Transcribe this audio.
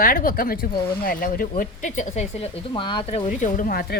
ഒരുപാട് പൊക്കം വെച്ച് പോകുന്നതല്ല, ഒരു ഒറ്റ സൈസിൽ ഇത് മാത്രമേ, ഒരു ചുവട് മാത്രമേ.